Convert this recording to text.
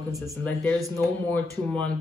Consistent. Like there's no more 2 month.